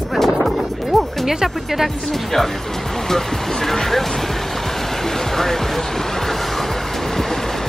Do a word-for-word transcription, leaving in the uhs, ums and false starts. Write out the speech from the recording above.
О, când mergi apoi reacționezi. Сменяли друг друга, совершенствовались и устраивались.